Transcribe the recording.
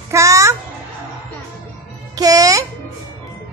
K. K.